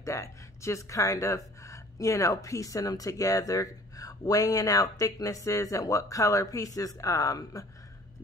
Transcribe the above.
That. Just kind of, you know, piecing them together, weighing out thicknesses and what color pieces.